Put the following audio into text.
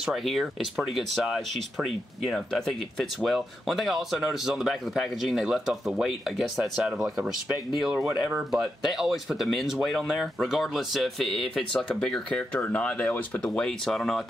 Right here is pretty good size. She's pretty, you know, I think it fits well. One thing I also noticed is on the back of the packaging, they left off the weight. I guess that's out of like a respect deal or whatever, but they always put the men's weight on there, regardless if it's like a bigger character or not. They always put the weight, so I don't know. I